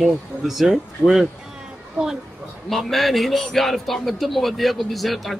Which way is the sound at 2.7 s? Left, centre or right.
Centre.